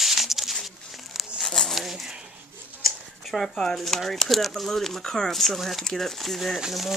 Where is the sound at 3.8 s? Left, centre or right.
Centre.